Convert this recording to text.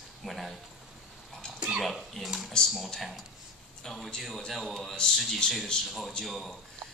When I grew up in a small town. 我记得我在我十几岁的时候就。